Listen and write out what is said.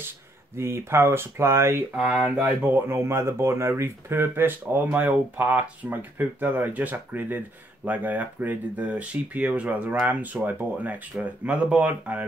The power supply, and I bought an old motherboard and I repurposed all my old parts from my computer that I just upgraded. Like I upgraded the CPU as well as the RAM, so I bought an extra motherboard and I